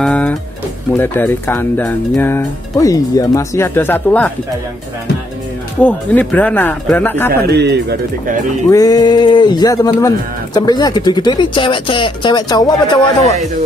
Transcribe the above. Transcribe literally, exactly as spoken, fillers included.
Mulai dari kandangnya. Oh iya, masih ada satu lagi. Ada yang beranak ini, Mas. Oh, ini beranak. Beranak kapan? Hari, baru tiga hari. Wih, iya teman-teman. Cempenya gede-gede ini cewek cewek cewek cowok apa cowok cowok? Itu.